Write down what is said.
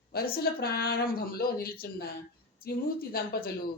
వరుసల ప్రారంభంలో నిలుచున్న త్రిమూర్తి దంపతులు.